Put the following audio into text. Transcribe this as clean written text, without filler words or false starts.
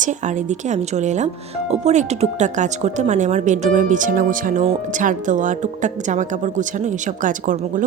আর এদিকে আমি চলে এলাম ওপরে একটু টুকটাক কাজ করতে, মানে আমার বেডরুমের বিছানা গোছানো, ঝাড় দেওয়া, টুকটাক জামা কাপড় গোছানো, এইসব কাজকর্মগুলো।